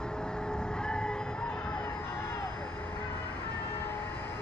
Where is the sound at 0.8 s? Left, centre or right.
Left.